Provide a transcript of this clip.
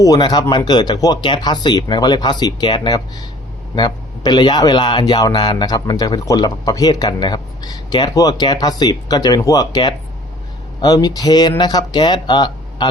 นะครับ มันเกิดจากพวกแก๊ส passive นะครับเขาเรียก passive gas นะครับ เป็นระยะเวลาอันยาวนานนะครับ มันจะเป็นคนละประเภทกันนะครับ แก๊สพวกแก๊ส passive ก็จะเป็นพวกแก๊ส มีเทนนะครับ แก๊ส